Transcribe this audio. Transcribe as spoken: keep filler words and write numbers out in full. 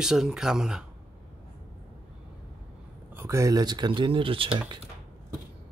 Camera. Okay, let's continue to check.